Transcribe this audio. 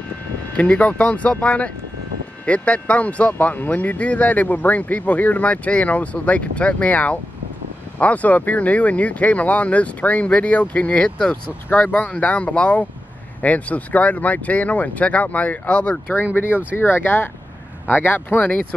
Can you go thumbs up on it? Hit that thumbs up button. When you do that, it will bring people here to my channel so they can check me out. Also, if you're new and you came along this train video, can you hit the subscribe button down below and subscribe to my channel and check out my other train videos here I got. I got plenty, so